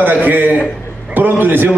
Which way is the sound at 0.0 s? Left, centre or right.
Right.